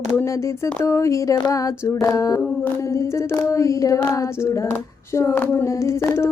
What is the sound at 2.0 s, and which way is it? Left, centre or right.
Speech, left.